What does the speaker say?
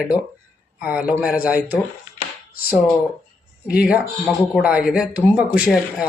Love marriage ಆಯಿತು. So ಈಗ ಮಗು ಕೂಡ ಆಗಿದೆ. ತುಂಬ ಖುಷಿಯಾಗಿ.